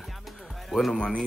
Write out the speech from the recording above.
Bueno, manito.